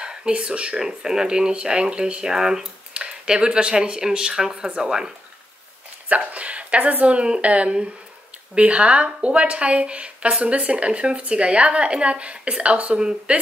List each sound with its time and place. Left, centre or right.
0.0 s speech: right
0.7 s speech: centre
2.2 s speech: centre
2.9 s speech: right
6.0 s speech: right